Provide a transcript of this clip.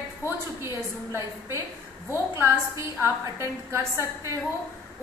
हो चुकी है जूम लाइव पे, वो क्लास भी आप अटेंड कर सकते हो।